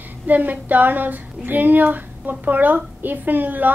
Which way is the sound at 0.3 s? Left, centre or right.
Right.